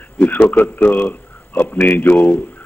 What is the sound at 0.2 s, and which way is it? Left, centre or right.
A man's voice, left.